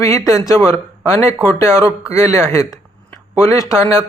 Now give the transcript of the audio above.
त्यांच्यावर अनेक खोटे आरोप केले आहेत. पोलीस ठाण्यात.